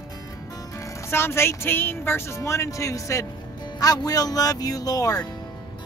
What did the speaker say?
Psalms 18 verses 1 and 2 said, I will love you, Lord.